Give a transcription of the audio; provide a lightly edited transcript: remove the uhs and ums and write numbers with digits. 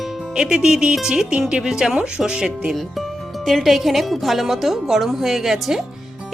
এতে দিয়ে দিয়েছি 3 টেবিল চামচ সর্ষের তেল। তেলটা এখানে খুব ভালো মতো গরম হয়ে গেছে।